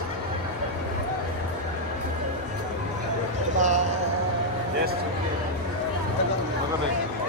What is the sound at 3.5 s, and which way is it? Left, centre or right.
Basketball bounce, right.